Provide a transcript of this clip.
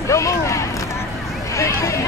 Don't move.